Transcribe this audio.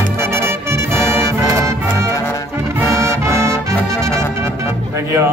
Thank you.